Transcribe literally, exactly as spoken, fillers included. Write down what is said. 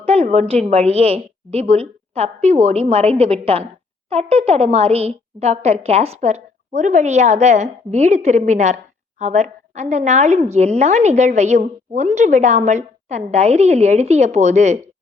பொத்தல் ஒன்றின் வழியே டிபுல் தப்பி ஓடி மறைந்து விட்டான். தட்டு தடுமாறி டாக்டர் கேஸ்பர் ஒரு வழியாக வீடு திரும்பினார். அவர் அந்த நாளின் எல்லா நிகழ்வையும் ஒன்று விடாமல் தன் டைரியில் எழுதிய போது.